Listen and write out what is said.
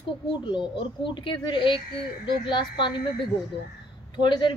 इसको कूट लो और कूट के फिर 1-2 गिलास पानी में भिगो दो। थोड़ी देर।